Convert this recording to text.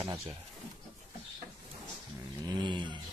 Aja. Ini.